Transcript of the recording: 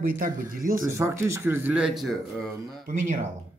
Бы и так бы делился. То есть фактически разделяете по минералам.